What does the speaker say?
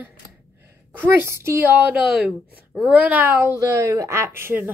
Cristiano Ronaldo action